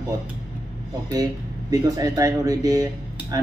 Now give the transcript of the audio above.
Okay, because I try already.